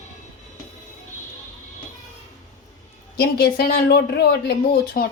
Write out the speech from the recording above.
કેમ કે ચણા લોટ રહ્યો એટલે બહુ છોટ.